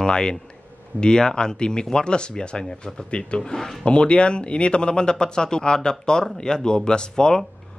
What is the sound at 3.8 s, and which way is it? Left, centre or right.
Speech, left.